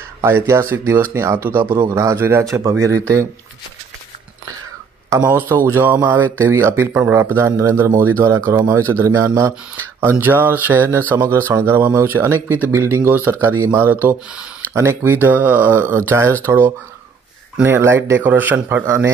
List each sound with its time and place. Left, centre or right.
0.2 s speech: right
1.9 s speech: right
2.1 s speech: right
2.8 s speech: right
5.3 s speech: right
9.9 s speech: right
11.1 s speech: right
14.7 s speech: right
15.2 s speech: right
16.4 s speech: right
18.2 s speech: right